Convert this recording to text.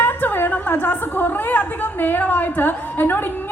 വേണം. അജാസ് കുറേ അധികം നേരമായിട്ട് എന്നോട്.